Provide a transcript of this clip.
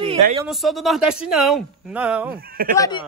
É, eu não sou do Nordeste, não. Não. Tu é de...